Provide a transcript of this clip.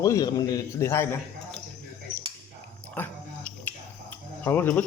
โอ้ยมันได้ไทยไหม อ่ะ เขาว่าถือว่า